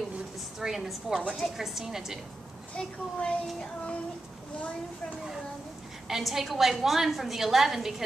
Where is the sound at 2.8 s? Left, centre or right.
Centre.